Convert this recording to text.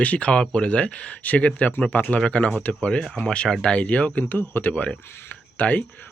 বেশি খাওয়া পড়ে যায়, সেক্ষেত্রে আপনার পাতলা পায়খানা হতে পারে, আমাশা, ডায়রিয়াও কিন্তু হতে পারে। তাই।